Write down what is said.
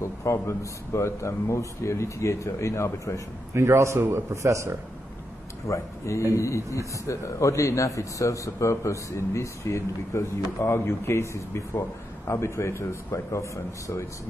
Problems, but I'm mostly a litigator in arbitration. And you're also a professor. Right. It's oddly enough, it serves a purpose in this field because you argue cases before arbitrators quite often, so it's